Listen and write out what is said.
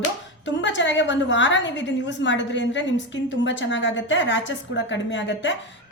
ತುಂಬ ಚೆನ್ನಾಗಿ ಒಂದು ವಾರ ನೀವು ಇದನ್ನು ಯೂಸ್ ಮಾಡಿದ್ರಿ ಅಂದರೆ ನಿಮ್ಮ ಸ್ಕಿನ್ ತುಂಬ ಚೆನ್ನಾಗಾಗುತ್ತೆ, ರ್ಯಾಚಸ್ ಕೂಡ ಕಡಿಮೆ ಆಗುತ್ತೆ.